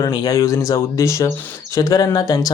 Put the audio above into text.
या योजनेचा उद्देश शेतकऱ्यांना त्यांच्या.